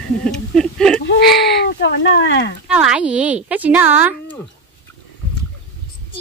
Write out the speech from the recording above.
Cho nó à? Đâu phải gì? Cái gì nó?